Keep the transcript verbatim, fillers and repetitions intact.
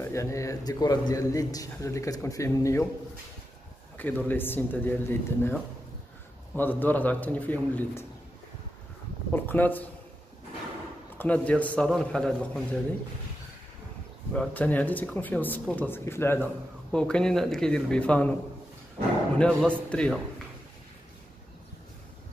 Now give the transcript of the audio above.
يعني الديكورات ديال ال LED، شي حاجة اللي كتكون فيه من نيو، كيدور ليه السينتا ديال ال LED هنايا. وهاد الدورات عاوتاني فيهم ال LED. والقنات، القنات ديال الصالون بحال هاد القنت هادي، وعاوتاني هادي تيكون فيهم السبوطات كيف العادة، وكاينين اللي كيدير البيفان. وهنا بلاصة التريا.